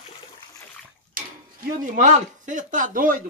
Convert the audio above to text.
Que animal, você tá doido?